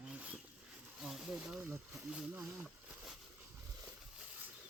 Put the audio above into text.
Dej dawb los txhom ntses noj.